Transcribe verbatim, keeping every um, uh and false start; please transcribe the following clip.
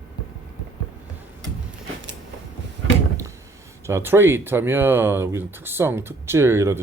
자, trait 하면 여기는 특성, 특질 이런.